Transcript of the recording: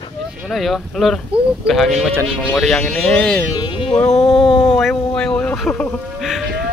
Wis ngono ya, Lur. Angin jan meriang ini. Wow, ayo ayo ayo.